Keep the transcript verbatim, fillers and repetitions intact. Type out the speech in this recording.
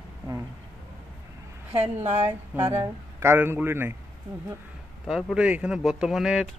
হুম। Fan নাই, current. কারেন্টগুলি নেই। তারপরে এখানে বর্তমানে।